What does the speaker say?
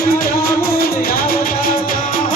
ચામુંડ આવતા.